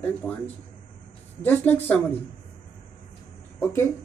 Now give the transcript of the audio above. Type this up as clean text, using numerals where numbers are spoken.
Points, just like summary. Okay.